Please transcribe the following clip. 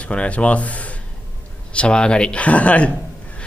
しくお願いします。シャワー上がり。はい。